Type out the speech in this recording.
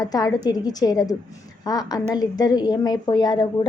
తాడు తిరిగి చేరదు. ఆ అన్నలిద్దరూ ఏమైపోయారో కూడా.